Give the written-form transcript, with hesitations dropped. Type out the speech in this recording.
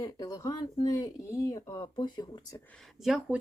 Елегантне і по фігурці. Я хочу.